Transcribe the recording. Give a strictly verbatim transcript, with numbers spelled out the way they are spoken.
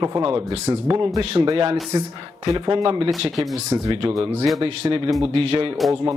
Mikrofon alabilirsiniz. Bunun dışında yani siz telefondan bile çekebilirsiniz videolarınızı ya da işte ne bileyim bu D J I Osmo.